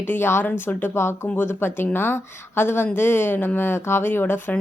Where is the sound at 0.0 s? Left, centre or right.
Left.